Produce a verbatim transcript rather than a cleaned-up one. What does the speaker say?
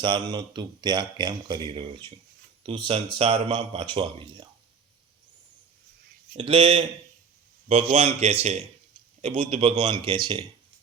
સંસારનો તું ત્યાગ કેમ કરી રહ્યો છું? તું સંસારમાં પાછો આવી જા. એટલે ભગવાન કહે છે, એ બુદ્ધ ભગવાન કહે છે.